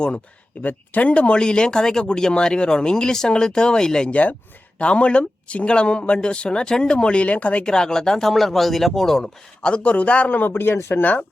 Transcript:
இப்போ ரெண்டு மொழியிலையும் கதைக்கக்கூடிய மாதிரி வரணும். இங்கிலீஷ் எங்களுக்கு தேவையில்லை. இங்கே தமிழும் சிங்களமும் வந்து சொன்னால் ரெண்டு மொழியிலையும் கதைக்கிறாக்களை தான் தமிழர் பகுதியில் போடணும். அதுக்கு ஒரு உதாரணம் எப்படின்னு சொன்னால்,